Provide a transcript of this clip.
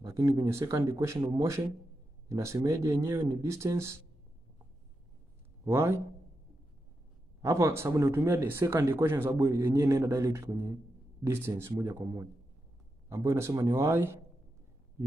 Lakini kwenye second equation of motion inasemeje yenyewe? Ni distance y. Hapa sababu nimetumia second equation sababu yenyewe inaenda direct kwenye distance moja kwa moja, ambayo inasema ni y.